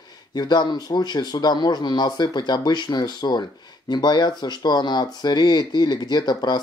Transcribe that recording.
И в данном случае сюда можно насыпать обычную соль, не бояться, что она отсыреет или где-то.